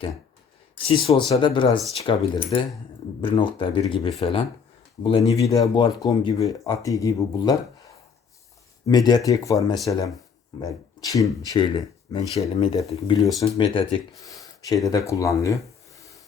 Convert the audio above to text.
Sis olsa da biraz çıkabilirdi. 1.1 gibi falan. Bu Nvidia, Broadcom gibi, ATI gibi bunlar. MediaTek var mesela. Çin şeyli, menşeli MediaTek biliyorsunuz, MediaTek şeyde de kullanılıyor.